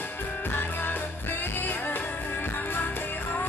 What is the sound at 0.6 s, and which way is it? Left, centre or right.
Music, left.